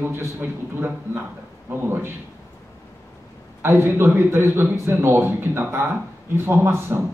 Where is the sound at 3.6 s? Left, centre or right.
Right.